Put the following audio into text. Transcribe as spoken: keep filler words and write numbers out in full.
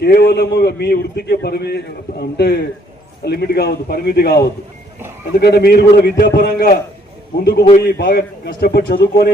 కేవలము మీ వృత్తికి పరిమి అంటే లిమిట్ కావద్దు, పరిమితి కావద్దు. ఎందుకంటే మీరు కూడా విద్యాపరంగా ముందుకు పోయి బాగా కష్టపడి చదువుకొని.